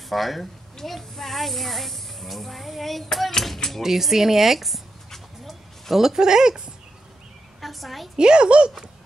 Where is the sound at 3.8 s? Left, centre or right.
Centre.